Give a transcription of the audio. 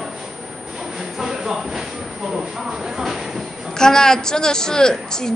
看来真的是紧。